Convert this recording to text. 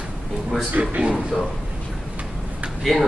In questo punto pieno.